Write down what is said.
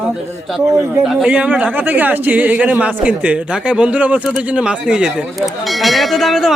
এই আমরা ঢাকা থেকে আসছি এখানে মাছ কিনতে। ঢাকায় বন্ধুরা বলছে ওদের জন্য মাছ নিয়ে যেতে, আর এত দামে তো।